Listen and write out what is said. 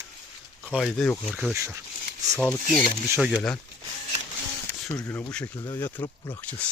Kaide yok arkadaşlar. Sağlıklı olan dışa gelen sürgüne bu şekilde yatırıp bırakacağız.